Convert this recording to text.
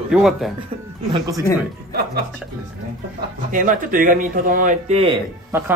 よかったよ。軟骨痛い。で、まあちょっと歪み整えて、まあ。